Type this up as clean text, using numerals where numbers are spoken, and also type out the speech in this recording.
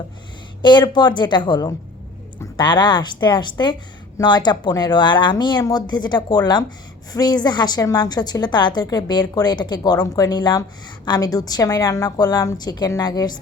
এরপর যেটা হলো, তারা আসতে আসতে 9:15, আর আমি এর মধ্যে যেটা করলাম, ফ্রিজে হাঁসের মাংস ছিল, তাড়াতাড়ি করে বের করে এটাকে গরম করে নিলাম। আমি দুধ সেমাই রান্না করলাম, চিকেন নাগেটস।